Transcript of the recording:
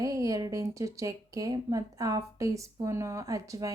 2 ಇಂಚು ಚಕ್ಕೆ ಮತ್ತು half tea spoon ajwain.